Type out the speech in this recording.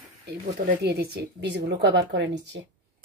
এই বোতলে দিয়ে দিচ্ছি, বীজগুলো কভার করে নিচ্ছি।